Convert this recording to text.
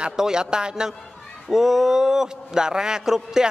អាតូចអាតាចហ្នឹង អូតារាគ្រប់ផ្ទះ។